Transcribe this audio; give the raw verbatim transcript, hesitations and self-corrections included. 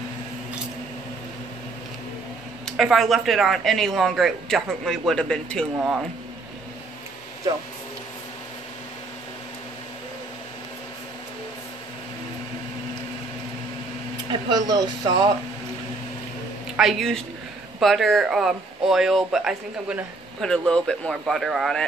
If I left it on any longer, it definitely would have been too long. So, I put a little salt. I used butter, um, oil, but I think I'm gonna put a little bit more butter on it.